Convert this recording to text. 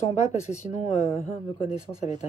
En bas parce que sinon, me connaissant, ça va être un